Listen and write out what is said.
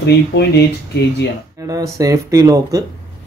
3.8 kg ആണ്. Safety lock.